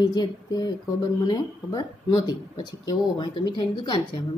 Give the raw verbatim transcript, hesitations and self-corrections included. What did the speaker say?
છે તે ખબર મને ખબર નહોતી. પછી કે ઓહો, અહીં તો મીઠાઈની દુકાન છે. હવે.